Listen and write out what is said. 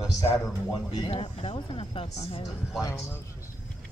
The Saturn 1B. That wasn't a Falcon Heavy. Flights.